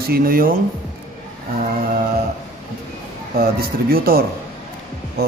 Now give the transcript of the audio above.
Sino yung distributor.